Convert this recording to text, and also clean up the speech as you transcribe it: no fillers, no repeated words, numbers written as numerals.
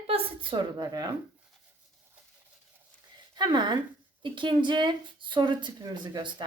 Basit sorularım. Hemen ikinci soru tipimizi göster.